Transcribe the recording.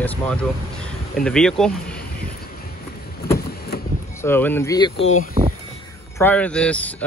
ABS module in the vehicle. So in the vehicle, prior to this,